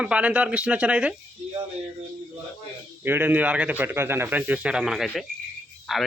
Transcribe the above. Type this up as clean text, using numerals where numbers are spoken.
పాలు ఎంత వరకు ఇస్తున్నా ఇది? 7-8 వరకు అయితే పెట్టుకోవచ్చు అండి ఫ్రెండ్స్. చూసినారా మనకైతే.